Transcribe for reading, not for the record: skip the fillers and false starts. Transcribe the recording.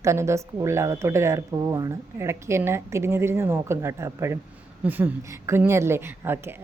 തനുദ സ്കൂളിലകത്തോട്ട് കയറി പോവുകയാണ്. ഇടയ്ക്ക് എന്നെ തിരിഞ്ഞ് തിരിഞ്ഞ് നോക്കും കേട്ടോ, അപ്പോഴും കുഞ്ഞല്ലേ. ഓക്കെ.